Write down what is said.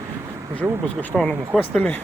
Живу в безкоштовному хостелі.